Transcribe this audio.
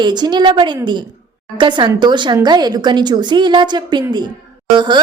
లేచి నిలబడింది. నక్క సంతోషంగా ఎలుకని చూసి ఇలా చెప్పింది. ఓహో!